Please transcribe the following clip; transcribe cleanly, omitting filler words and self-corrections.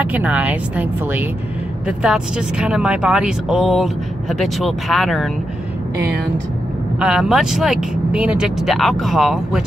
Recognize, thankfully, that that's just kind of my body's old habitual pattern. And much like being addicted to alcohol, which